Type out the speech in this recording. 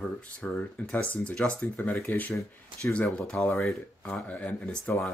Her intestines adjusting to the medication. She was able to tolerate it and is still on.